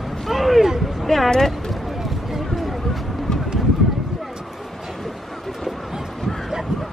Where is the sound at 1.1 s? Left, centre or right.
Centre.